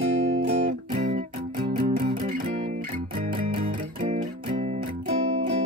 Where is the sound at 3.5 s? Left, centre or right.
Centre.